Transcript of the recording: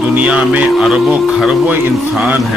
दुनिया में अरबों खरबों इंसान हैं।